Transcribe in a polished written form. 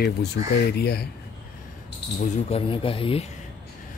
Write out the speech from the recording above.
ये वुज़ू का एरिया है, वुज़ू करने का है ये।